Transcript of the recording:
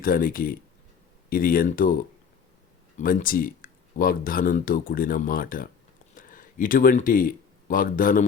జీవితానికి ఇది ఎంతో మంచి వాగ్దానంతో కూడిన మాట. ఇటువంటి వాగ్దానం.